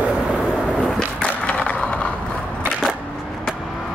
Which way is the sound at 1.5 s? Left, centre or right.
Centre.